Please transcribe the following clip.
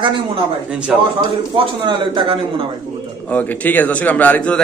টাকা নিবো না ভাই, ইনশাআল্লাহ। সরাসরি পছন্দ না হলে টাকা নিবো না ভাই কবুতর। ওকে ঠিক আছে দর্শক, আমরা আরেক জোড়া।